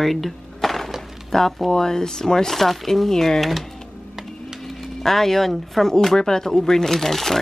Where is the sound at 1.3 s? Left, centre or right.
Left.